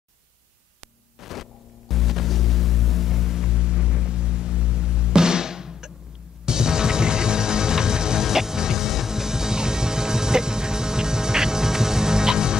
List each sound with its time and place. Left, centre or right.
1.2 s music: centre
3.4 s music: right